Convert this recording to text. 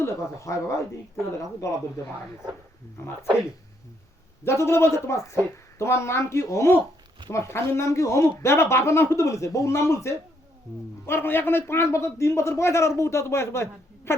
হয় বাবা, ওই যে কাছে গলা দড়িতে মারা গেছে আমার ছেলে। যতগুলো বলছে তোমার নাম কি অমুক, তোমার স্বামীর নাম কি অমুক, বাবা বাপের নাম শুধু বলেছে, বউর নাম বলছে। ওর এখন এই 5 বছর 3 বছর বয়স, আর ওর বউটা তো বয়স।